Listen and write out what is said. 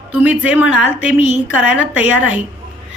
तुम्ही जे म्हणाल ते मी करायला तयार आहे.